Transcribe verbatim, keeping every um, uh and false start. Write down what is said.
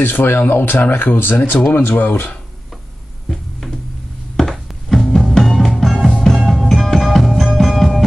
Is for you on Old Town Records, then It's a Woman's World.